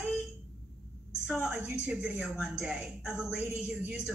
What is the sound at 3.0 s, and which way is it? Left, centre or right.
Speech, centre.